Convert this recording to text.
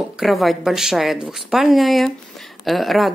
Кровать большая, двухспальная.